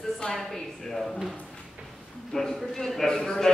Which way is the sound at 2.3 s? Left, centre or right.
Centre.